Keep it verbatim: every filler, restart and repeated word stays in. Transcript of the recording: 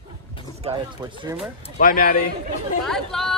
Is this guy a Twitch streamer? Bye, Maddie. Bye, vlog.